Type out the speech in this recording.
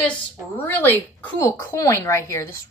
This really cool coin right here. This